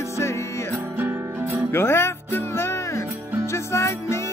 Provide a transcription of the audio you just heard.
Say, you'll have to learn just like me.